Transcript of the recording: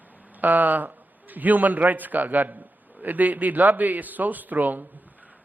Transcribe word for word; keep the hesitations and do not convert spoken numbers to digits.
Uh, human rights kaagad. The, the lobby is so strong.